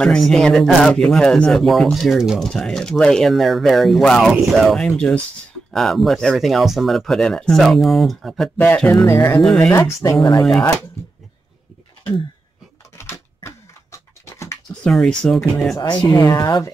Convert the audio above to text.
Going to stand it up because it won't very well tie it lay in there very well. So I'm just with everything else I'm going to put in it. So I put that in there, and then the next thing that I got, sorry, silk in that I have.